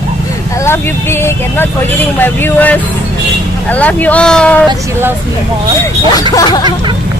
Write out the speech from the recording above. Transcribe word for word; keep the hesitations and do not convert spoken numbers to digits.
I love you big and not forgetting my viewers. I love you all. But she loves me more.